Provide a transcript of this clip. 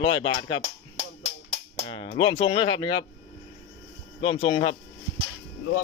100 บาทครับ ร่วมส่งเลยครับนี่ครับ ร่วมส่งครับ รวม